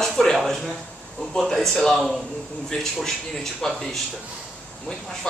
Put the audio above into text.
Por elas, né? Vamos botar aí, sei lá, um vertical spinner tipo a besta. Muito mais fácil.